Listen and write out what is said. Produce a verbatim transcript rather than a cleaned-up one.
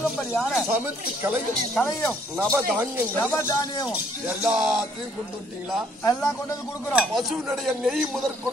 சமைத்து கலையும் கலையும் நவதானியங்கள் நவதானியம் எல்லாத்தையும் கொண்டு வந்துட்டீங்களா? எல்லாம் கொண்டு வந்து கொடுக்குறோம். பசுவினுடைய நெய் முதற்கொண்டு.